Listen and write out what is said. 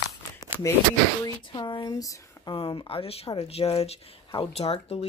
maybe 3 times. I just try to judge how dark the